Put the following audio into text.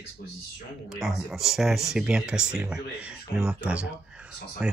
Ah, ça s'est bien passé, ouais, le montage.